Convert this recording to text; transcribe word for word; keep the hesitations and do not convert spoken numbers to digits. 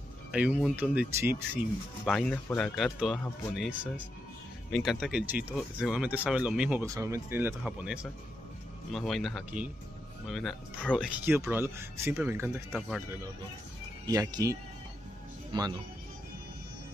Hay un montón de chips y vainas por acá, todas japonesas. Me encanta que el chito seguramente sabe lo mismo, pero solamente tiene letras japonesas. Más vainas aquí. Más vainas. Bro, es que quiero probarlo. Siempre me encanta esta parte, loco. Y aquí, mano.